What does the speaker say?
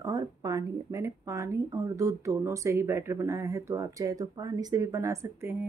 और पानी। मैंने पानी और दूध दोनों से ही बैटर बनाया है, तो आप चाहे तो पानी से भी बना सकते हैं।